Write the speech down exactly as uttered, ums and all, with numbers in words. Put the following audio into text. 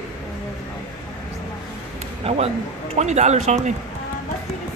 That one, twenty dollars only. Uh, let's do.